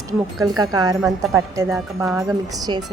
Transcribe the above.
ముక్కలకి ఆ కారం అంతా పట్టేదాకా బాగా మిక్స్ చేసి.